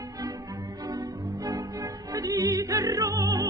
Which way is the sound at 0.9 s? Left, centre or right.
Right.